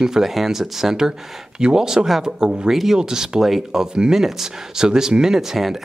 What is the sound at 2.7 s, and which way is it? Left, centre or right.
Speech, centre.